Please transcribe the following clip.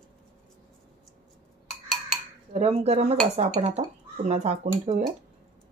गरम गरमच असं आपण आता पुन्हा झाकून ठेवूया.